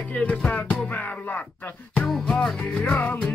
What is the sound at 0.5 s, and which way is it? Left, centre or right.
Music, left.